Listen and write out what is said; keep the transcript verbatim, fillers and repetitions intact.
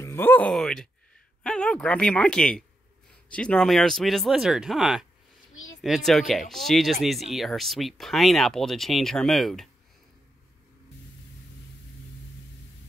Mood. Hello, grumpy monkey. She's normally our sweetest lizard, huh? It's okay. She just needs to eat her sweet pineapple to change her mood.